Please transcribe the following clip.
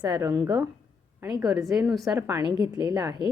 रंग आणि गरजेनुसार पाणी घेतलेलं आहे.